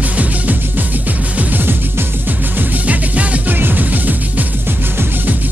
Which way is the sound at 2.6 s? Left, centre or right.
Right.